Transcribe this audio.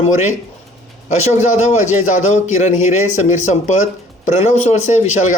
More, Ashok Jadhav, Ajay Jadhav, Kiran Hire, Sameer Sampat, Pranab Solse, Vishal.